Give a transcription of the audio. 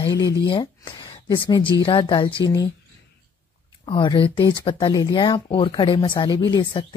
ले ली है, जिसमें जीरा, दालचीनी और तेज पत्ता ले लिया है। आप और खड़े मसाले भी ले सकते।